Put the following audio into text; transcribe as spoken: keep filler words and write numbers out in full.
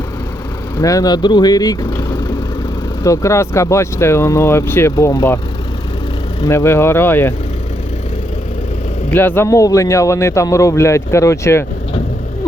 Не на другий рік, то краска, бачите, воно взагалі бомба. Не вигорає. Для замовлення вони там роблять, коротше,